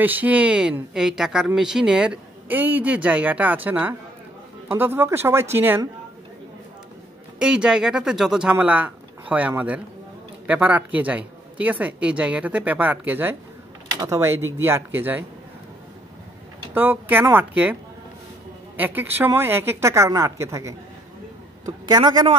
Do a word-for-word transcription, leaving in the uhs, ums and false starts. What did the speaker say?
Machine, এই টাকার মেশিনের এই যে জায়গাটা আছে না, অন্ততপক্ষে সবাই চিনেন, এই জায়গাটাতে যত ঝামেলা হয় আমাদের, পেপার আটকে যায়, ঠিক আছে, এই জায়গাটাতে পেপার আটকে যায় অথবা এই দিক দিয়ে আটকে যায়। তো কেন আটকে? এক এক সময় এক একটা কারণে আটকে থাকে। তো কেন কেন?